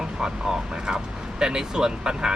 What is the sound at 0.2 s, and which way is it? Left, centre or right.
Speech, centre.